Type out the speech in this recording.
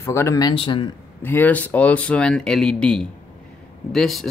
Forgot to mention, here's also an LED. This